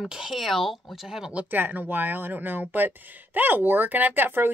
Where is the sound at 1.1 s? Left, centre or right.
Centre.